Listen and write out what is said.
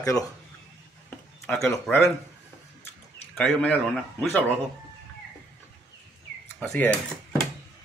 A que los prueben. Callo media luna, muy sabroso. Así es.